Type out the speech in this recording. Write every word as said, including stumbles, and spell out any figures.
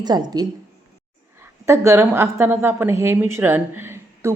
चालतील. आता गरम असतानाच आपण हे मिश्रण तूप.